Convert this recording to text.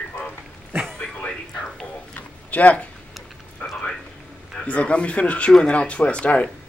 Jack. He's like, let me finish chewing, then I'll twist. All right.